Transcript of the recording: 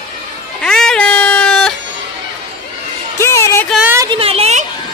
Hello, के हेरेको तिमीहरूले?